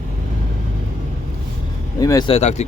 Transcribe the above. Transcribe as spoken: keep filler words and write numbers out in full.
No i my sobie tak tylko.